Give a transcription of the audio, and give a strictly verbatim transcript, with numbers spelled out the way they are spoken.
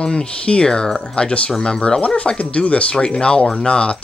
Here, I just remembered. I wonder if I can do this right now or not.